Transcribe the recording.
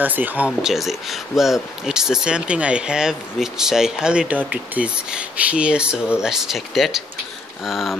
Chelsea home jersey. Well, it's the same thing I have, which I highly doubt it is here, so let's check that.